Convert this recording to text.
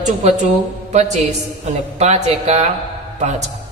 પચું પચું 25 અને 5 એકા 5.